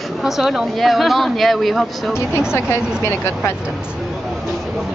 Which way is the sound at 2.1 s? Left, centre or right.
Left.